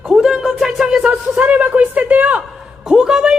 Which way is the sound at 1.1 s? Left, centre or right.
Right.